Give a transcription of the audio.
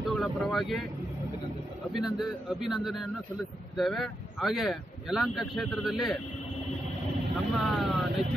ಹಿಂದೂಗಳ ಪರವಾಗಿ ಅಭಿನಂದನೆಯನ್ನು ಸಲ್ಲಿಸುತ್ತಿದ್ದೇವೆ. ಹಾಗೆ ಯಲಹಂಕ ಕ್ಷೇತ್ರದಲ್ಲಿ ನಮ್ಮ ನೆಚ್ಚಿನ.